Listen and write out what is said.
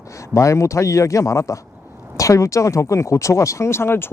말 못할 이야기가 많았다. 탈북자가 겪은 고초가 상상을